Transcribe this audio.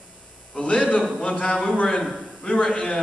But Linda, one time we were in.